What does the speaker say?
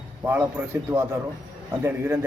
ಭಾಳ ಪ್ರಸಿದ್ಧವಾದವರು ಅಂತೇಳಿ ವೀರೇಂದ್ರ.